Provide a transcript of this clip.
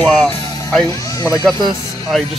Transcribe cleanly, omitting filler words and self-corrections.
When I got this, I just